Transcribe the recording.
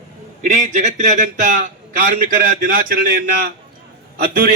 ಇಡೀ ಜಗತ್ತಿನಾದ್ಯಂತ ಕಾರ್ಮಿಕರ ದಿನಾಚರಣೆಯನ್ನ ಅದ್ದೂರಿ.